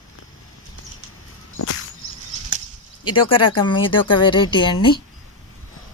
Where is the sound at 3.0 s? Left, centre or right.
Centre.